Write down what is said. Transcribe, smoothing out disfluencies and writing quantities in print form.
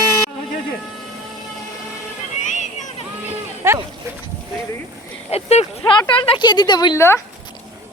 তোর থ্রটলটা কে দিতে বললো?